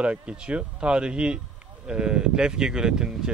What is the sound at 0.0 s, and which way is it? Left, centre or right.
Speech, right.